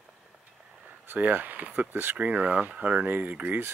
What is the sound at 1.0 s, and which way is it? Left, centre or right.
Speech, right.